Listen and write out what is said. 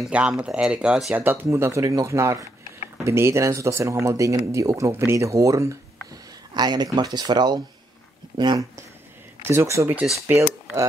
Kamer er eigenlijk uit. Ja, dat moet natuurlijk nog naar beneden en zo. Dat zijn nog allemaal dingen die ook nog beneden horen. Eigenlijk, maar het is vooral, ja, het is ook zo'n beetje speel.